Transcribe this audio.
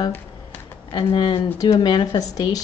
And then do a manifestation.